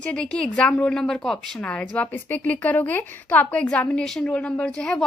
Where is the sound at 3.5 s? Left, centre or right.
Left.